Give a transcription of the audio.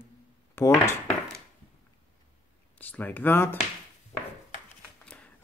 port, just like that.